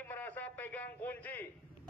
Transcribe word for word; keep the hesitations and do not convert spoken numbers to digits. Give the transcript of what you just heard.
Merasa pegang kunci.